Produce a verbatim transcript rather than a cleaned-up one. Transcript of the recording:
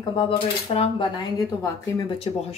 कबाब अगर इस तरह बनाएंगे तो वाकई में बच्चे बहुत।